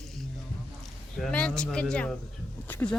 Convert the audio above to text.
Ben çıkacağım. Çıkacağım.